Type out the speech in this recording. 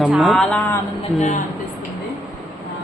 చాలా ఆనందంగా అనిపిస్తుంది.